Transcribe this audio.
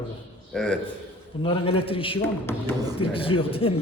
Evet. Bunların elektrik işi var mı? Elektrik işi yok değil mi?